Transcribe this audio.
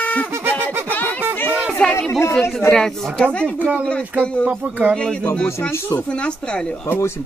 Казани будет играть. А там ты вкалываешь, как папа Карло. По 8 часов. И на Австралию. По 8.